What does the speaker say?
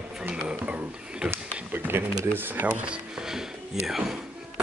From the beginning of this house, yeah.